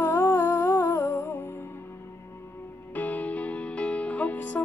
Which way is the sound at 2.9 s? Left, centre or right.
Centre.